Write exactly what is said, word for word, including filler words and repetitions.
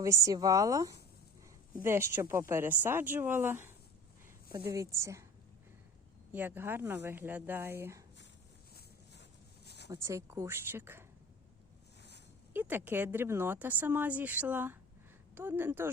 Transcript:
Висівала, дещо попересаджувала. Подивіться, як гарно виглядає оцей кущик. І таке дрібнота сама зійшла. То, то.